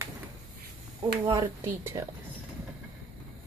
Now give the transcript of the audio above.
A lot of details.